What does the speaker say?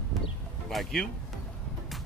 Like you.